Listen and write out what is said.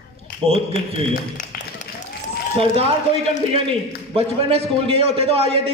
बहुत कंफ्यूजन। सरदार कोई कंफ्यूजन नहीं, बचपन में स्कूल गए होते तो आज ये।